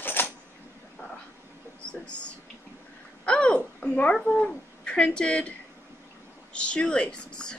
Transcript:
What's this? Oh, a Marvel printed shoelaces.